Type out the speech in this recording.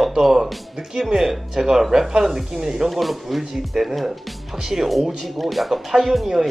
어떤 느낌을 제가 랩하는 느낌이나 이런 걸로 보여질 때는 확실히 OG고 약간 pioneer의.